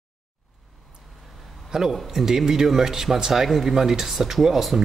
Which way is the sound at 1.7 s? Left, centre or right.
Centre.